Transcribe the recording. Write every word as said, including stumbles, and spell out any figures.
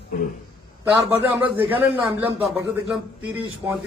তার পাশে আমরা যেখানে নামলাম, তার পাশে দেখলাম তিরিশ পঁয়ত্রিশ।